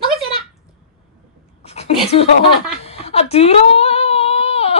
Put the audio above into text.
먹으시라! 더러워. 아, 더러워요.